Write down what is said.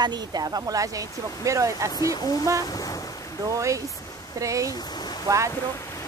Anitta, vamos lá, gente. Primeiro assim, 1, 2, 3, 4.